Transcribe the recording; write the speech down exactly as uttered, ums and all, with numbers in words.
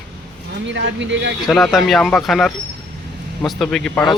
अमीर आदमी देगा. चला, आता मी आंबा खाणार मस्तपैकी पाडा.